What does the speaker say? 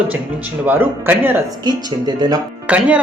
జన్మించిన వారు కన్యారాశికి చెందేదనం. కన్యా.